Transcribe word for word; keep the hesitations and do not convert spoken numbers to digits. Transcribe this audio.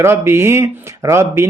Rabbihi, Rabbine.